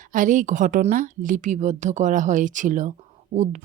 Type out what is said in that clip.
আর এই ঘটনা লিপিবদ্ধ করা হয়েছিল।